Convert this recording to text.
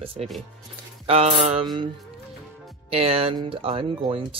This maybe. And I'm going